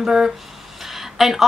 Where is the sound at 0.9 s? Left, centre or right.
Centre.